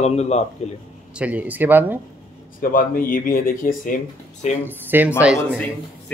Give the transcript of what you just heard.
अल्हम्दुलिल्लाह आपके लिए। चलिए इसके बाद में? इसके बाद में ये भी है, देखिए same same size में।